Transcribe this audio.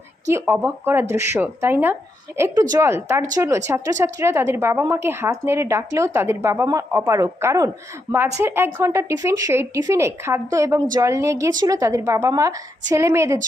কি অবাক করা দৃশ্য, তাই না? একটু জল, তার জন্য ছাত্রছাত্রীরা তাদের বাবা মাকে হাত নেড়ে ডাকলেও তাদের বাবা মা অপারগ, কারণ মাঝের 1 ঘন্টা টিফিন, সেই টিফিনে খাদ্য এবং জল নিয়ে গিয়েছিল তাদের বাবা মা ছেলে মেয়েদের।